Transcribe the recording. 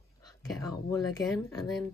Get our wool again and then